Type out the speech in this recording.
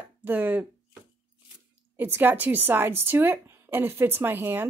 It's got two sides to it, and it fits my hand.